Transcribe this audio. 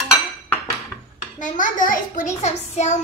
My mother is putting some salmon.